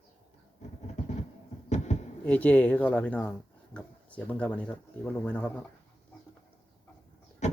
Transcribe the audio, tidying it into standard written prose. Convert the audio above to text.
AJ คือเก่าแล้วพี่น้องครับเสียบเบิ่งครับอันนี้ครับพี่ volume ไว้เนาะครับเนาะ